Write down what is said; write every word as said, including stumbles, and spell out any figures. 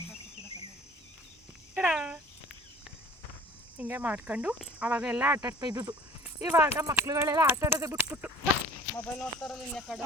Ta-da. ಹಿಂಗೆ ಮಾಡ್ಕೊಂಡು ಅವಾಗೆಲ್ಲ ಆಟ ಆಡ್ತಾ ಇದ್ದುದು. ಇವಾಗ ಮಕ್ಳುಗಳೆಲ್ಲ ಆಟ ಆಡೋದೇ ಬಿಟ್ಬಿಟ್ಟು. ಮೊಬೈಲ್ ನೋಡ್ತಾರಲ್ಲ ಇನ್ಯಾ ಕಡೆ.